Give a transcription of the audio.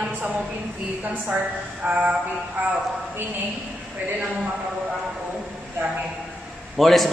Sa mo i-start paint out. Meaning, pwede na mo makabutang og gamit. More or less.